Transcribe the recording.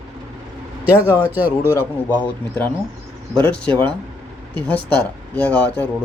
त्या गावाच्या रोडवर आपण उभा आहोत मित्रांनो. बरड शेवाळा ते हस्तारा या गावाच्या रोडवर.